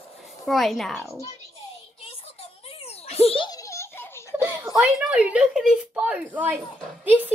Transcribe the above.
Right now. I know, look at this boat. Like, this